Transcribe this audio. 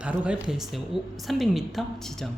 바로 그 옆에 있어요. 300m 지점.